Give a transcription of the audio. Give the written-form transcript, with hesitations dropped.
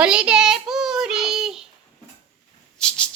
Holiday પૂરી.